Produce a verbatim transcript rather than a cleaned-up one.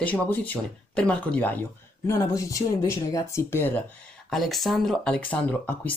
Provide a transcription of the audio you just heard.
Decima posizione per Marco Di Vaio. Nona posizione invece ragazzi per Alexandro. Alexandro acquista